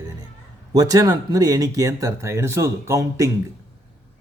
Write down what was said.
ಇದ್ದೇನೆ. ವಚನ ಅಂತಂದರೆ ಎಣಿಕೆ ಅಂತ ಅರ್ಥ, ಎಣಿಸೋದು, ಕೌಂಟಿಂಗ್.